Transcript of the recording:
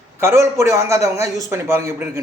கருவேப்பிலை பொடி வாங்காதவங்க யூஸ் பண்ணி பாருங்கள் எப்படி இருக்குன்னு.